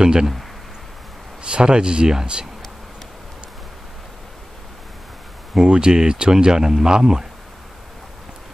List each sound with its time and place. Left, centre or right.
0.0 s speech: centre
1.4 s speech: centre
5.7 s speech: centre